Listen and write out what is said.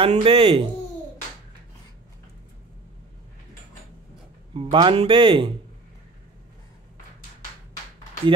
92, 92।